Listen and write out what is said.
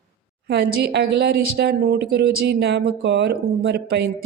ہاں جی، اگلا رشتہ نوٹ کرو جی۔ نام کور، عمر 35۔